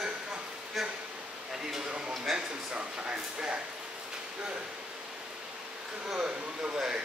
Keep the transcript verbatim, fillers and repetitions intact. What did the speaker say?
Come on, go. I need a little momentum sometimes. Back. Good. Good. Move the leg.